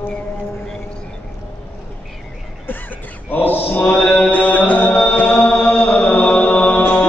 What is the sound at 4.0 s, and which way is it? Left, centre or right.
Music, centre.